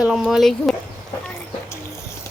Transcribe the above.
আসসালামু আলাইকুম।